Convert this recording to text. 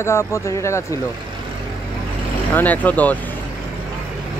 টাকা 85 টাকা ছিল, এখন 110।